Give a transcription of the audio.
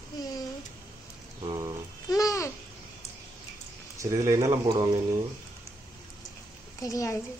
சரி, இதில் என்னெல்லாம் போடுவாங்க நீ? தெரியாது.